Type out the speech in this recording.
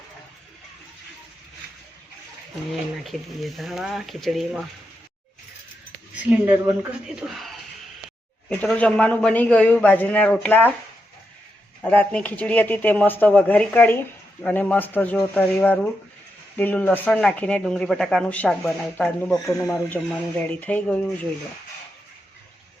અને નાખી દઈએ ધાણા ખીચડીમાં. સિલિન્ડર બંધ કરી દીધું. મિત્રો, જમવાનું બની ગયું. બાજરીના રોટલા, રાતની ખીચડી હતી તે મસ્ત વઘારી કાઢી અને મસ્ત જો તરીવાળું લીલું લસણ નાખીને ડુંગળી બટાકાનું શાક બનાવ્યું. તો આજનું બપોરનું મારું જમવાનું રેડી થઈ ગયું, જોઈ લો.